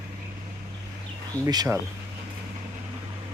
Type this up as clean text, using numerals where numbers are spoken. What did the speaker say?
বিশাল।